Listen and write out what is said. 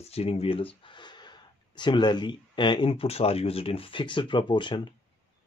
Steering wheels. Similarly, inputs are used in fixed proportion.